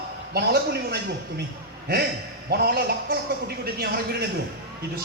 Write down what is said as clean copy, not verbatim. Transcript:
Mone hole buni bunai dibo tumi. He? Mone hole lokkho lokkho koti koti tenga horoj gurinei dibo. Hintu.